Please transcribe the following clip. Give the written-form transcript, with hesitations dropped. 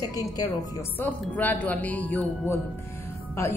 Taking care of yourself, gradually you will.